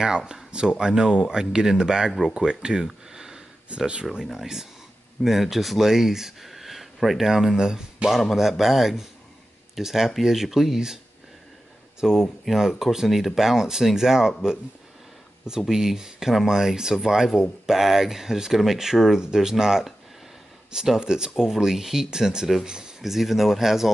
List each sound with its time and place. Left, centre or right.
0.5 s speech: centre
12.0 s speech: centre
15.4 s speech: centre